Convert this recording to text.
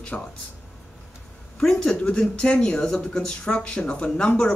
Charts. Printed within 10 years of the construction of a number